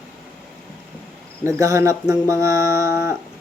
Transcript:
Naghahanap ng mga